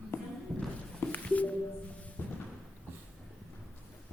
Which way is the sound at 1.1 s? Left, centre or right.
Left.